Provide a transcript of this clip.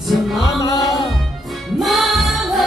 To Mama, Mama.